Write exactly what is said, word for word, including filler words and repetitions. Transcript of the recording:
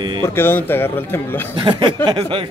Porque ¿dónde te agarró el temblor?